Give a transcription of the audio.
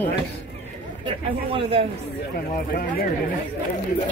I want one of those. Spent a lot of time there, didn't you?